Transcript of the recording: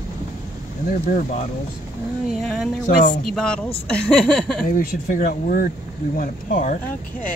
And their beer bottles. Oh yeah, and their whiskey bottles. Maybe we should figure out where we want to park. Okay.